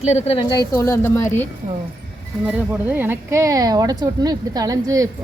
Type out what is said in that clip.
வீட்டில் இருக்கிற வெங்காயத்தோல் அந்த மாதிரி இந்த மாதிரி தான் போடுது. எனக்கே உடச்சி விட்டுன்னு இப்படி தளைஞ்சு.